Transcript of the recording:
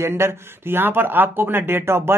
Gender, तो यहाँ पर आपको अपना date of birth.